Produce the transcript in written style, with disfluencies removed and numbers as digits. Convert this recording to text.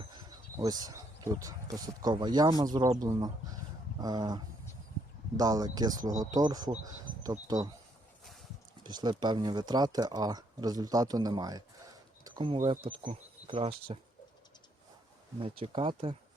Ось тут посадкова яма зроблена, дали кислого торфу, тобто пішли певні витрати, а результату немає. В такому випадку краще не чекати.